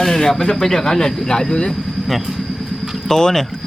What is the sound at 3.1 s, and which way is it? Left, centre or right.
Speech, centre.